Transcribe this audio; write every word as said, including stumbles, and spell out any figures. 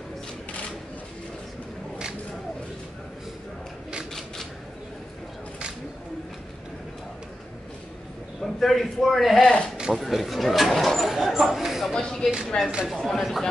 One thirty-four and a half. One thirty-four and a half. So once she gets dressed, I just want to.